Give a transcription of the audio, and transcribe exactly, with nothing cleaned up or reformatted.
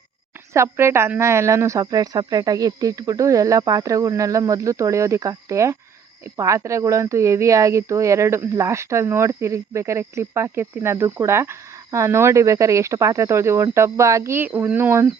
Separate ಅನ್ನ ಎಲ್ಲನೂ separate ಸಪ್ರೇಟಾಗಿ ಎತ್ತಿಟ್ಬಿಟ್ಟು ಎಲ್ಲ ಪಾತ್ರೆಗಳ್ನೆಲ್ಲ ಮೊದಲು ತೊಳೆಯೋದಕ್ಕಾಕ್ತೆ. ಈ ಪಾತ್ರೆಗಳಂತೂ ಹೆವಿ ಆಗಿತ್ತು ಎರಡು. ಲಾಸ್ಟಲ್ಲಿ ನೋಡ್ತೀರಿ ಬೇಕಾದ್ರೆ, ಕ್ಲಿಪ್ ಹಾಕಿರ್ತೀನಿ ಅದು ಕೂಡ. ನೋಡಿ ಬೇಕಾದ್ರೆ ಎಷ್ಟು ಪಾತ್ರೆ ತೊಳೆದು ಒಂದು ಟಬ್ ಆಗಿ ಇನ್ನೂ ಒಂದು.